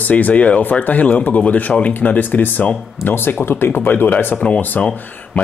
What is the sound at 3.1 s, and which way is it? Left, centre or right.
Speech, left.